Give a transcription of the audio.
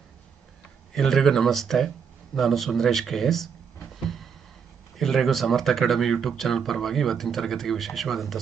ಎಲ್ರಿಗೂ ನಮಸ್ತೆ. ನಾನು ಸುಂದರೇಶ್ KS. ಎಲ್ರಿಗೂ ಸಮರ್ಥ academy YouTube channel ಪರವಾಗಿ ಇವತ್ತಿನ ತರಗತಿಗೆ ವಿಶೇಷವಾದಂಥ.